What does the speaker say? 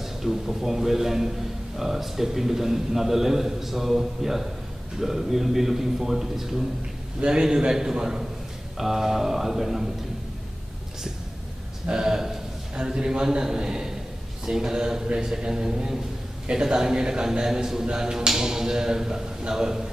To perform well and step into the another level. So yeah, we will be looking forward to this tournament. Where will you bat tomorrow? I'll bat number 3. Tharu Thirimanne, මේ සිංහල ප්‍රේක්ෂකයන් වෙනුවෙන් හෙට තරගයට කණ්ඩායමේ සූදානම කොහොමද නව?